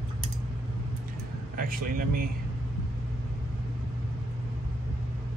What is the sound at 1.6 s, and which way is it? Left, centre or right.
Speech, right.